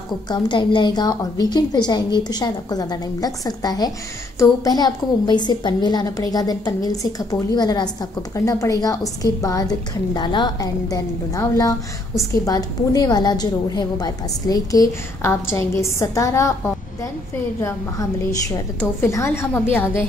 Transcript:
आपको कम टाइम लगेगा और वीकेंड पे जाएंगे तो शायद आपको ज़्यादा टाइम लग सकता है। तो पहले आपको मुंबई से पनवेल आना पड़ेगा, then Panvel से खपोली वाला रास्ता आपको पकड़ना पड़ेगा, उसके बाद खंडाला and then Lonavala, उसके बाद पुणे वाला जो रोड है वो बाईपास लेके आप जाएंगे सतारा और then फिर महाबलेश्वर। तो फिलहाल हम अभी आ गए।